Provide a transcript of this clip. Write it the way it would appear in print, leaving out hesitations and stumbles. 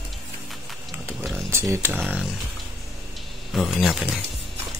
Kartu garansi dan oh, ini apa nih?